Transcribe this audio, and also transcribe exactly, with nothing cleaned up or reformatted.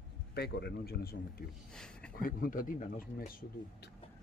Pecore non ce ne sono più. Quei contadini hanno smesso tutto.